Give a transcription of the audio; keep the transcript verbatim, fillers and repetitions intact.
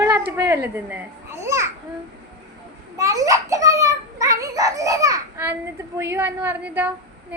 അത്തിപ്പഴമല്ലേ തിന്നേ? അല്ല. ആ, എന്നിട്ട് പുഴുവാന്ന് പറഞ്ഞിട്ടോ?